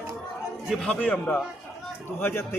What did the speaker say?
যেভাবে আমরা 2023।